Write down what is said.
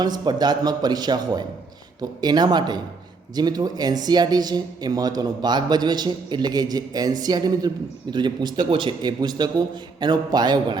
સ્પર્ધાત્મક પરીક્ષા હોય તો એના માટે જે મિત્રો એનસીઈઆરટી છે એ મહત્ત્વનો ભાગ ભજવે છે. એટલે કે જે એનસીઈઆરટી મિત્રો જે પુસ્તકો છે એ પુસ્તકો એનો પાયો ગણાય.